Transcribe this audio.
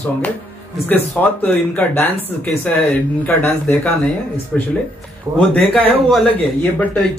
Song है। इसके साथ इनका डांस कैसा है, इनका डांस देखा नहीं है, स्पेशली वो देखा है वो अलग है ये, बट।